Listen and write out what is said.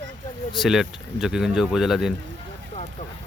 Sylhet Zakiganj উপজেলাধীন।